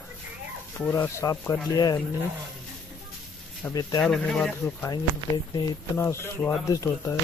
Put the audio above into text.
पूरा साफ कर लिया है हमने। अब ये तैयार होने के बाद इसको खाएंगे तो देखते हैं इतना स्वादिष्ट होता है।